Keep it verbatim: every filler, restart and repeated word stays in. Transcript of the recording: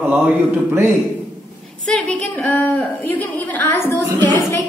Allow you to play. Sir, we can, uh, you can even ask those players like.